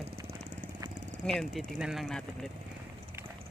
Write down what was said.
Ngayon, titignan lang natin ulit.